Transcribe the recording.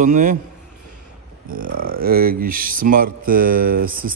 Jakiś smart system.